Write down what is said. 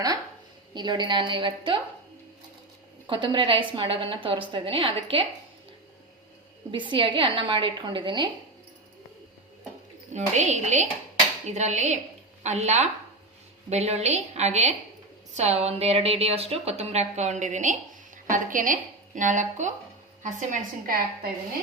ಇಲ್ಲಿ ನೋಡಿ, ನಾನು ಇವತ್ತು ಕೊತ್ತಂಬರಿ ರೈಸ್ ಮಾಡೋದನ್ನು ತೋರಿಸ್ತಾ ಇದ್ದೀನಿ. ಅದಕ್ಕೆ ಬಿಸಿಯಾಗಿ ಅನ್ನ ಮಾಡಿ ಇಟ್ಕೊಂಡಿದ್ದೀನಿ. ನೋಡಿ, ಇಲ್ಲಿ ಇದರಲ್ಲಿ ಅಲ್ಲ, ಬೆಳ್ಳುಳ್ಳಿ, ಹಾಗೆ ಒಂದೆರಡು ಹಿಡಿಯಷ್ಟು ಕೊತ್ತಂಬರಿ ಹಾಕ್ಕೊಂಡಿದ್ದೀನಿ. ಅದಕ್ಕೇ 4 ಹಸಿಮೆಣಸಿನ್ಕಾಯಿ ಹಾಕ್ತಾಯಿದ್ದೀನಿ.